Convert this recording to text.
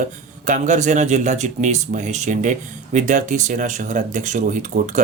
कामगार सेना जिल्हा चिटणीस महेश शेंडे, विद्यार्थी सेना शहर अध्यक्ष रोहित कोटकर.